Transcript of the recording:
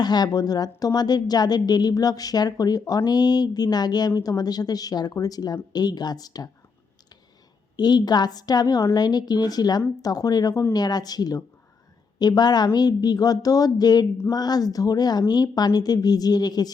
হ্যাঁ বন্ধুরা, তোমাদের যাদের daily blog share করি, অনেক দিন আগে আমি তোমাদের সাথে শেয়ার করেছিলাম এই গাছটা। এই গাছটা আমি অনলাইনে কিনেছিলাম, তখন এরকম ন্যাড়া ছিল। এবার আমি বিগত 1.5 মাস ধরে আমি পানিতে ভিজিয়ে রেখেছি।